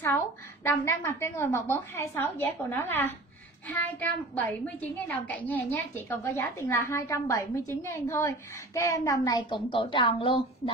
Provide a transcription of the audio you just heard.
Đầm đang mặc trên người 1426, giá của nó là 279.000 đồng cả nhà nha. Chỉ còn có giá tiền là 279.000 thôi. Cái em đầm này cũng cổ tròn luôn.